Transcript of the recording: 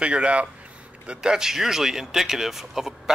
Figured out that that's usually indicative of a